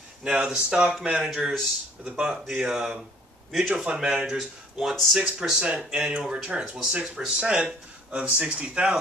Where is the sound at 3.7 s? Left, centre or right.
Centre.